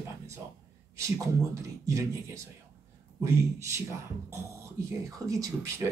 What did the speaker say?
하면서 시 공무원들이 이런 얘기했어요. 우리 시가 이게 흙이 지금 필요해.